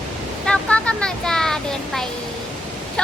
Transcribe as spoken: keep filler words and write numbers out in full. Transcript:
เราก็กำลังจะเดินไป